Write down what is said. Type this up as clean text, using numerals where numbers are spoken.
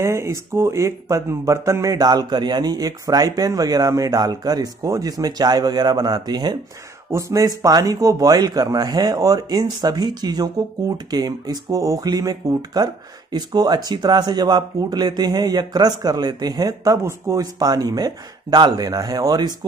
इसको एक बर्तन में डालकर, यानी एक फ्राई पैन वगैरह में डालकर इसको, जिसमें चाय वगैरह बनाते हैं, उसमें इस पानी को बॉईल करना है और इन सभी चीजों को कूट के, इसको ओखली में कूट कर, इसको अच्छी तरह से जब आप कूट लेते हैं या क्रश कर लेते हैं तब उसको इस पानी में डाल देना है और इसको।